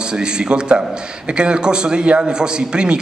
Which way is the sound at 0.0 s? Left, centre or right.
Right.